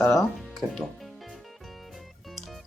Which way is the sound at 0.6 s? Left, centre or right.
Right.